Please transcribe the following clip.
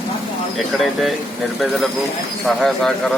ఎక్కడైతే నిరుపేదలకు సహాయ సహకారాలు.